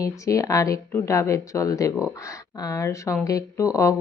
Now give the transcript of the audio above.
নিয়েছি, আর একটু ডাবের জল দেব, আর সঙ্গে একটু।